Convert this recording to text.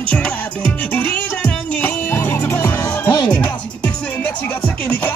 조합은 우리 자랑이. Hey.